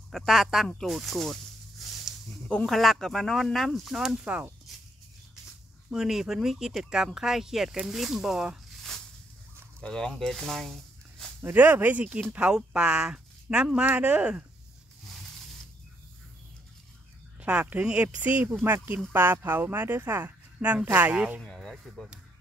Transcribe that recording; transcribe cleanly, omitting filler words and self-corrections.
กระตาตั้งโจดโกด องครักษ์ก็มานอนนำ นอนเฝ้า มื้อนี้เพิ่นมีกิจกรรมคลายเครียดกันริมบ่อ ฉลองเบ็ดใหม่ มาเด้อ ไผสิกินเผาปลา นำมาเด้อ ฝากถึงเอฟซีผู้มักกินปลาเผามาเด้อค่ะ นั่งถ่ายอยู่ เนี่ย แล้วสิเบิ่ง